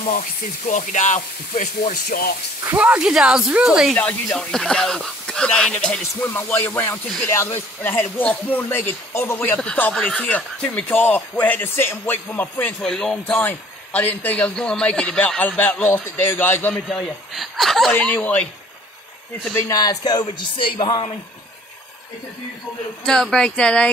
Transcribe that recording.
Moccasins, crocodile, and freshwater sharks. Crocodiles, really? Crocodiles, you don't even know. But I ended up had to swim my way around to get out of this, and I had to walk one-legged all the way up the top of this hill to my car, where I had to sit and wait for my friends for a long time. I didn't think I was going to make it. I about lost it there, guys, let me tell you. But anyway, it's a big nice cove that you see behind me. It's a beautiful little creek. Don't break that.